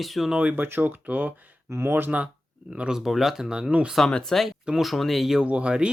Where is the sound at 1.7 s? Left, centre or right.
Right.